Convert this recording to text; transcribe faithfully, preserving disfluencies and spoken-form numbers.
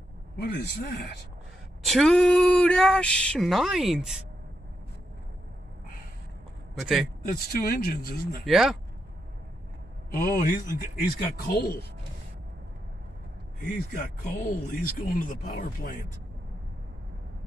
What is that? Two dash nines. But they, That's two engines, isn't it? Yeah. Oh, he's he's got coal. He's got coal. He's going to the power plant.